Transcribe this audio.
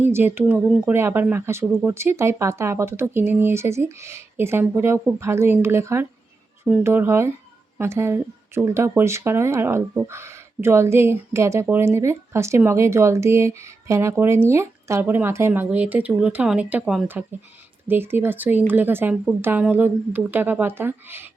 যেহেতু নতুন করে আবার মাখা শুরু করছি, তাই পাতা আপাতত কিনে নিয়ে এসেছি। এই শ্যাম্পুটাও খুব ভালো, ইন্দুলেখার, সুন্দর হয়, মাথার চুলটাও পরিষ্কার হয়। আর অল্প জল দিয়ে গ্যাজা করে নেবে। ফার্স্টে মগে জল দিয়ে ফেনা করে নিয়ে তারপরে মাথায় মাখবে, এতে চুল ওঠা অনেকটা কম থাকে। দেখতেই পাচ্ছ ইন্দুলেখা শ্যাম্পুর দাম হলো 2 টাকা পাতা।